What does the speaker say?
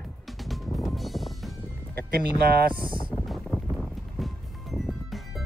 やってみます。